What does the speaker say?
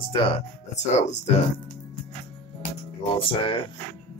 Done. That's how it was done. You know what I'm saying?